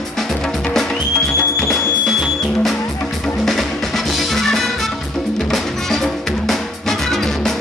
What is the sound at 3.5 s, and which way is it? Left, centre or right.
Music, centre.